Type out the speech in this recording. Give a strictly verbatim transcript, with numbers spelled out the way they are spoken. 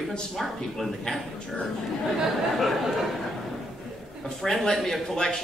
Even smart people in the Catholic Church. A friend lent me a collection.